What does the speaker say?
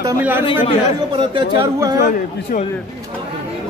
तमिलनाडु में बिहारियों पर अत्याचार हुआ है। पीछे हो जाइए।